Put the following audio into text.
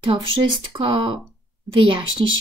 To wszystko wyjaśni się.